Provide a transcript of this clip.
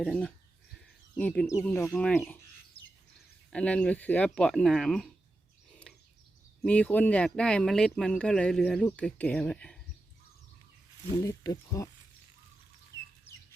แล้วนะ นี่เป็นอุ้มดอกไม้ อันนั้นมะเขือเปาะหนาม มีคนอยากได้เมล็ดมันก็เลยเหลือลูกแก่ๆไว้ เมล็ดไปเพาะ